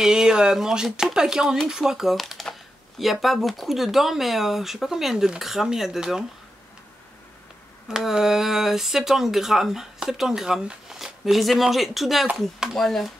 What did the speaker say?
Et manger tout le paquet en une fois quoi. Il n'y a pas beaucoup dedans, mais je sais pas combien de grammes il y a dedans. 70 grammes. 70 grammes. Mais je les ai mangés tout d'un coup. Voilà.